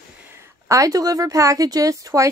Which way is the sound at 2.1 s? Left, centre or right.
Right.